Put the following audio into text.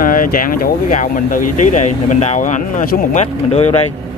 Chạng ở chỗ cái gào mình từ vị trí này thì mình đào ảnh xuống 1 mét, mình đưa vô đây.